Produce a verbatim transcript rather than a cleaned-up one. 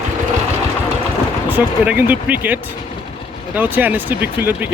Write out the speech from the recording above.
দর্শক, এটা কিন্তু ক্রিকেট, এটা হচ্ছে এনএসটি ব্রিকফিল্ডের ক্রিকেট।